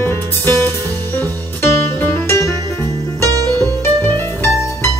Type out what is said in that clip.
(no speech)